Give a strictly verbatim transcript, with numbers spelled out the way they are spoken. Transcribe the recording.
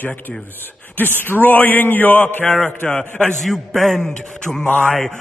Objectives, destroying your character as you bend to my